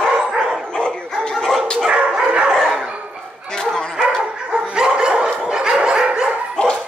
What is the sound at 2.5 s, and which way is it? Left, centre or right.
Dog, centre.